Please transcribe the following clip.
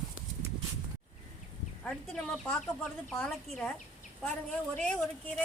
அடுத்து நம்ம பார்க்க போகிறது பாலக்கீரை. பாருங்கள், ஒரே ஒரு கீரை.